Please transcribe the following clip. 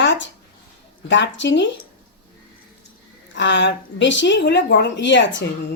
এলাচ, দারচিনি, আর বেশি হলে গরম ইয়ে আছে।